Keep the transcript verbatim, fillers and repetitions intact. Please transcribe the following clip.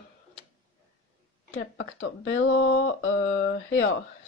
Kde pak to bylo? Uh, jo.